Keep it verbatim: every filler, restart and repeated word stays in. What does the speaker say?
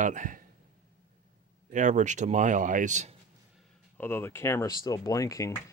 Average to my eyes, although the camera's still blinking.